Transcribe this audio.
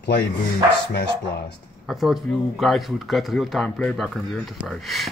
Play Boom Smash Blast. I thought you guys would get real-time playback in the interface.